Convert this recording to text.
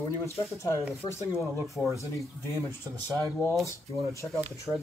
When you inspect the tire, the first thing you want to look for is any damage to the side walls. You want to check out the tread.